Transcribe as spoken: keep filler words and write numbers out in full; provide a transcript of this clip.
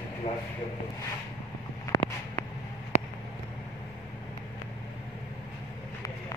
Last.